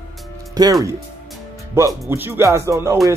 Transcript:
Period. But what you guys don't know is